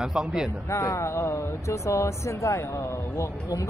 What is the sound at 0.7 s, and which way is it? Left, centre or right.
Speech, left.